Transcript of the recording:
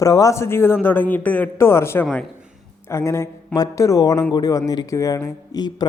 പ്രവാസ ജീവിതം തുടങ്ങിയിട്ട് 8 വർഷമായി. അങ്ങനെ മറ്റൊരു ഓണം കൂടി വന്നിരിക്കുകയാണ് ഈ.